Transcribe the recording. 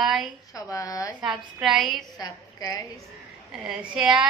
সবাই subscribe, share.